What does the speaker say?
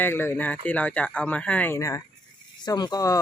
กเลยนะคะที่เราจะเอามาให้นะคะ ส้มก็